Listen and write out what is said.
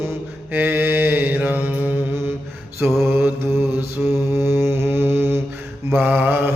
હે રામ, શોધું છું.